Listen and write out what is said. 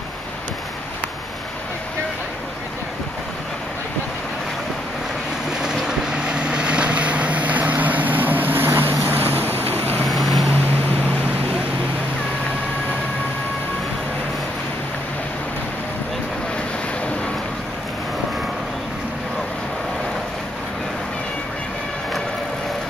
(no speech)